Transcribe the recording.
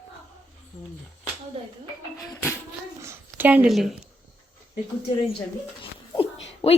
ಕ್ಯಾಂಡಲಿ. ಕುತ್ತಿರೋ. ಒಯ್.